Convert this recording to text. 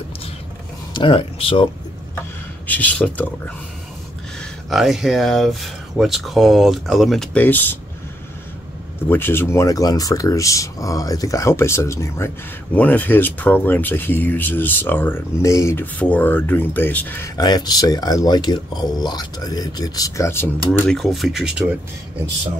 All right, so she slipped over. I have what's called Element Bass, which is one of Glenn Fricker's, I hope I said his name right, one of his programs that he uses or made for doing bass. I have to say, I like it a lot. It's got some really cool features to it and sounds.